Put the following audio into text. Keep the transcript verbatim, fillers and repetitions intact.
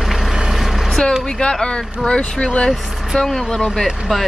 So we got our grocery list. It's only a little bit, but